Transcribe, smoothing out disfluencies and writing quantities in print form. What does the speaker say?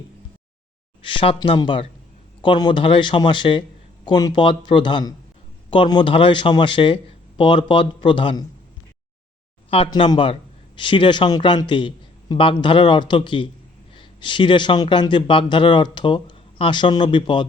7 নম্বর, কর্মধারয় সমাসে কোন পদ প্রধান? কর্মধারয় সমাসে পরপদ প্রধান। 8 নম্বর, শিরে সংক্রান্তি বাগধারার অর্থ কী? শিরে সংক্রান্তি বাগধারার অর্থ আসন্ন বিপদ।